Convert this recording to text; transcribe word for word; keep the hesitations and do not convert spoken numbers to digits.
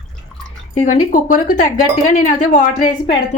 ఇదిగోండి, కుక్కర్కు తగ్గట్టుగా నేను అయితే వాటర్ వేసి పెడుతున్నాను.